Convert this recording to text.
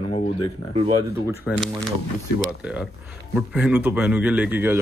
वो देखना है। बाजू तो कुछ पहनूंगा नहीं, ऑब्वियस सी बात है यार, बट पहनूं तो पहनूंगे, लेके क्या।